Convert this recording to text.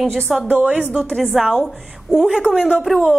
Vendi só dois do Trisal, um recomendou para o